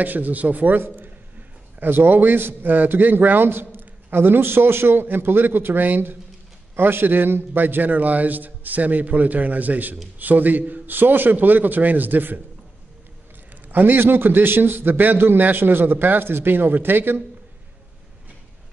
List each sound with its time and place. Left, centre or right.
0.0 s a man's voice: right
13.7 s a man's voice: right